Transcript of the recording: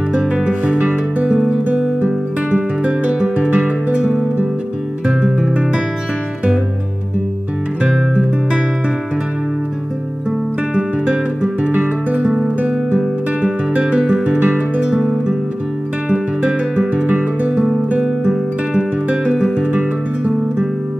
(no speech)